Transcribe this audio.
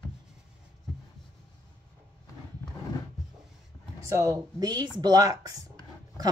So these blocks come